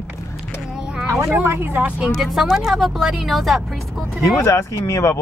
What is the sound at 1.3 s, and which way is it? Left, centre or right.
Speech, right.